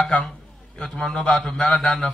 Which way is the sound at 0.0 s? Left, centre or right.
Centre.